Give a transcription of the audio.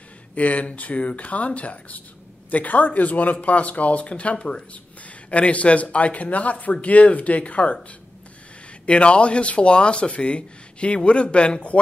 into context. Descartes is one of Pascal's contemporaries. And he says, I cannot forgive Descartes. In all his philosophy, he would have been quite